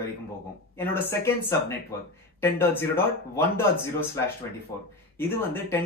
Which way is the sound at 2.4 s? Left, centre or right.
Centre.